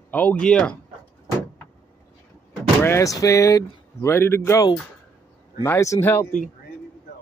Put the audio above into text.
Oh yeah. Grass fed, ready to go. Nice and healthy. Ready to go.